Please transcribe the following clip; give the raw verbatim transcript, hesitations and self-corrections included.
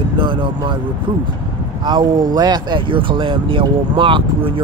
None of my reproof. I will laugh at your calamity. I will mock when your